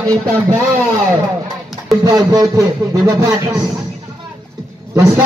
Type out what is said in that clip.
Tabao. Ball 14, Di ba Panis?